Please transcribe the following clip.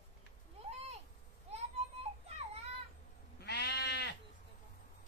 Mãe,